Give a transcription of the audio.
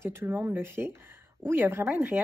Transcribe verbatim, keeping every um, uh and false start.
Que tout le monde le fait, ou il y a vraiment une réelle